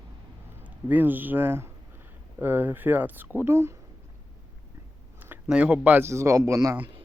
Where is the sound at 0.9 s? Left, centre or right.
Right.